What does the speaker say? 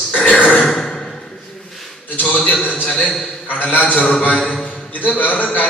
ചോദ്യം എന്ന് വെച്ചാല് കടല, ചെറുപയർ, ഇത് വേറൊരു കാര്യം.